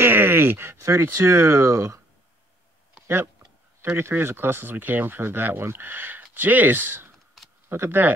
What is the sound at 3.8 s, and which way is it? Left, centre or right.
Speech, right.